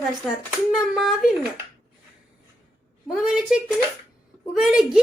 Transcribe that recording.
Arkadaşlar, şimdi ben maviyim ya. Bunu böyle çektiniz. Bu böyle.